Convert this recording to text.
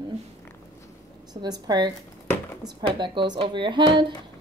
So this part that goes over your head.